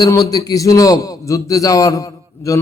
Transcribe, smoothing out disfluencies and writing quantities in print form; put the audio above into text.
মধ্যে কিছু লোক যুদ্ধে যাওয়ার জন্য।